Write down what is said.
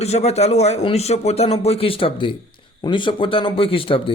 পরিষেবা চালু হয় 1995 খ্রিস্টাব্দে, 1995 খ্রিস্টাব্দে।